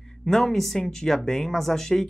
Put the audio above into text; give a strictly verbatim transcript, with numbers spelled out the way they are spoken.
Não me sentia bem, mas achei